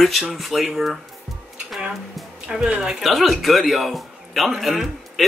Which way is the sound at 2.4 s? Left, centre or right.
Centre.